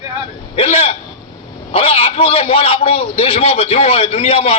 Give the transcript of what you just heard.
એટલે હવે આટલું તો મોન આપણું દેશમાં વધ્યું હોય, દુનિયામાં.